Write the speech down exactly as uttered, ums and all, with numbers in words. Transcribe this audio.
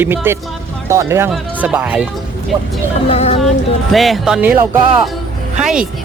Limited ต่อเนื่องสบาย นี่ตอนนี้เราก็ให้